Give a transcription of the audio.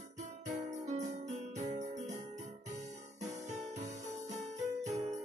(no speech)